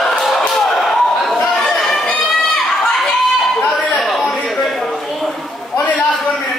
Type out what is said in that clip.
Now relax. Only last 1 minute.